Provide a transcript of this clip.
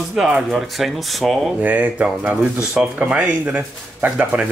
A hora que sair no sol. É, então, na luz do sol fica mais ainda, né? Será que dá pra nós